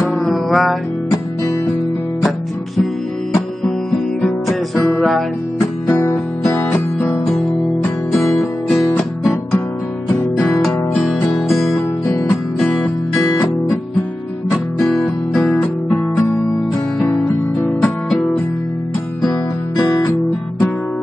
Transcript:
Don't know why that tequila tastes so right.